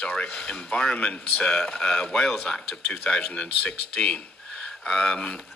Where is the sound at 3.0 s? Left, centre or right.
Left.